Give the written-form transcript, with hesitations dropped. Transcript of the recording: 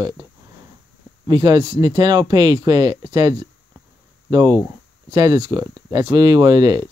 Because Nintendo page says, no, says it's good. That's really what it is.